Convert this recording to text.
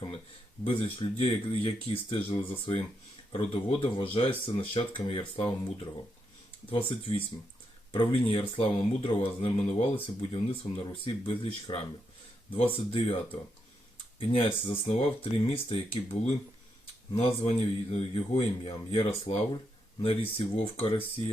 Безліч людей, які стежили за своїм родоводом, вважаються нащадками Ярослава Мудрого. 28. Правління Ярослава Мудрого знаменувалося будівництвом на Русі безліч храмів. 29. Князь заснував три міста, які були названі його ім'ям: Ярославль на річці Вовка, Росія.